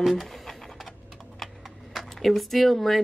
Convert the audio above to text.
It was still Monday.